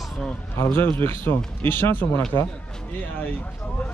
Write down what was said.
Харбузаи Ӯзбекистон. Иш чанд сомон, ака?